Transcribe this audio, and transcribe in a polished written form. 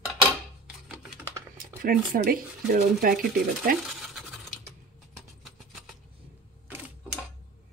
Friends ನೋಡಿ, ಇದರಲ್ಲಿ ಒಂದು ಪ್ಯಾಕೆಟ್ ಇರುತ್ತೆ.